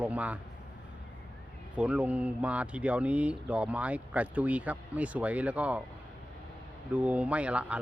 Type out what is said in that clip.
ลงมา ฝนลงมาทีเดียวนี้ดอกไม้กระจุยครับ ไม่สวยแล้วก็ ดูไม่อ